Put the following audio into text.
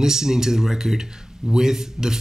Listening to the record with the